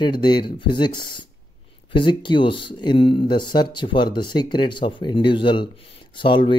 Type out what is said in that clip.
Their physiques in the search for the secrets of individual salvation.